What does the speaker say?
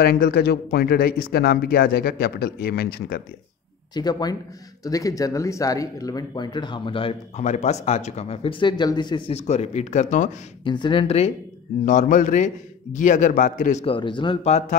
Angle का जो pointed है इसका नाम भी क्या आ जाएगा, capital A mention कर दिया, ठीक है पॉइंट। तो देखिए जनरली सारी रिलेवेंट पॉइंटेड हमारे पास आ चुका है। मैं फिर से जल्दी से इस चीज़ को रिपीट करता हूँ। Incident ray, normal रे, ये अगर बात करें इसका ओरिजिनल पाथ था।